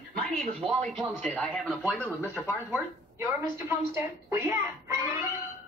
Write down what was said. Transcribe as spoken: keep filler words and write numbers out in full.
My name is Wally Plumstead. I have an appointment with Mister Farnsworth. You're Mister Plumstead? Well, yeah.